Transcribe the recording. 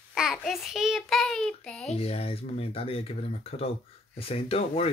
Dad, is he a baby? Yeah, his mummy and daddy are giving him a cuddle. They're saying, don't worry.